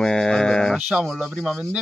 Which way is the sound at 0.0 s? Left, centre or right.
Centre.